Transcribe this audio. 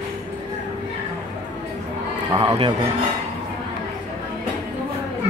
好，OK。